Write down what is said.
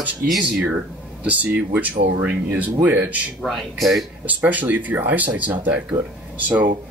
Easier to see which O-ring is which. Right. Okay, especially if your eyesight's not that good. So.